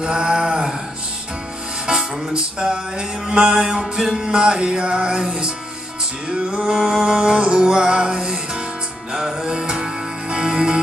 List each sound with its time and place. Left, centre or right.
0.0 s a sound: right
1.9 s music: centre
6.5 s music: right